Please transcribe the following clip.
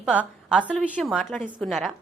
అసలు విషయం మాట్లాడేసుకున్నారా?